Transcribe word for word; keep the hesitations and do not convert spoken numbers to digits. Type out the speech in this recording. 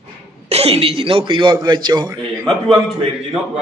Ni ji nok ywag ga chon. Eh, ma pi wang' chwer ji nok.